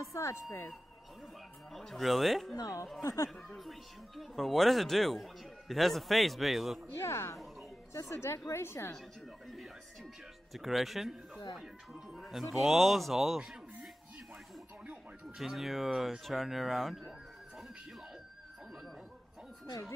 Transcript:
Massage, babe. Really? No. But what does it do? It has a face, babe, look. Yeah, just a decoration. Decoration? Yeah. And balls, all. Can you turn it around?